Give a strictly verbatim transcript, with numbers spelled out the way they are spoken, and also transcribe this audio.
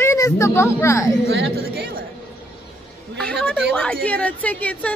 When is the boat ride? Right after the gala. How do I get a ticket to